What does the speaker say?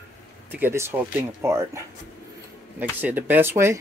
To get this whole thing apart. Like I said, the best way